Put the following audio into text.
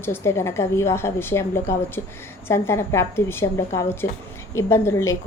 చూస్తే కనుక వివాహ విషయంలో కావచ్చు, సంతాన ప్రాప్తి విషయంలో కావచ్చు, ఇబ్బందులు లేకుండా.